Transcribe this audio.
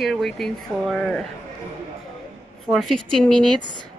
Here waiting for 15 minutes.